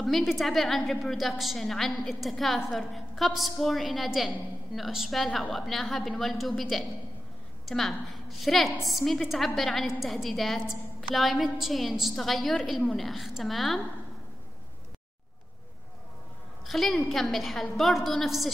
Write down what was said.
طب مين بتعبر عن reproduction، عن التكاثر؟ Cubs born in a den، انه اشبالها أو أبنائها بنولدوا ب den. تمام. Threats، مين بتعبر عن التهديدات؟ Climate change، تغير المناخ. تمام. خلينا نكمل حل برضو نفس.